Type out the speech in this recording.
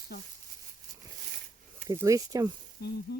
Під листям. Угу.